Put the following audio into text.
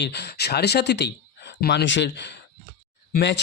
সাড়ে সাতিতেই মানুষের।